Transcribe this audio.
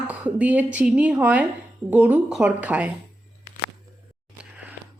দিয়ে চিনি হয়, গরু খড় খায়।